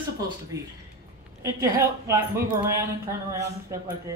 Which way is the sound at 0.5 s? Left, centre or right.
Centre.